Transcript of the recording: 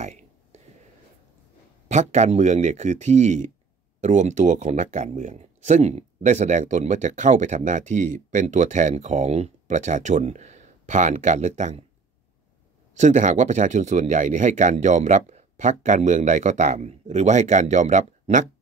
พรรคการเมืองเนี่ยคือที่ รวมตัวของนักการเมือง ซึ่งได้แสดงตนว่าจะเข้าไปทำหน้าที่เป็นตัวแทนของประชาชน ผ่านการเลือกตั้ง ซึ่งถ้าหากว่าประชาชนส่วนใหญ่ให้การยอมรับพรรคการเมืองใดก็ตาม หรือว่าให้การยอมรับนัก